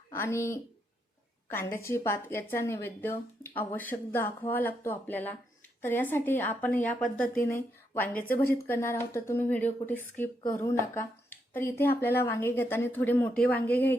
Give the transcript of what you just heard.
आणि कांद्याची पात याचा नैवेद्य आवश्यक दाखवावा लागतो आपल्याला. तर यासाठी आपण या पद्धतीने वांग्याचे भरीत करणार आहोत. तर तुम्ही व्हिडिओ कुठे स्किप करू नका. तर इथे आपल्याला वांगे घेताना थोडे मोठे वांगे घ्यायचे.